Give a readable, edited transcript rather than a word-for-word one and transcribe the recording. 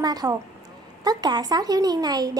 Ma Thuột. Tất cả 6 thiếu niên này.